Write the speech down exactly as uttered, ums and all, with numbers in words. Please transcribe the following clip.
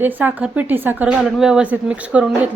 साखर, पिठी साखर घालून व्यवस्थित मिक्स करून घेतलं.